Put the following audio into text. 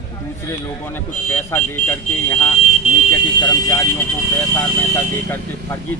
दूसरे लोगों ने कुछ पैसा दे करके यहाँ नीचे के कर्मचारियों को पैसा वैसा दे करके फर्जी।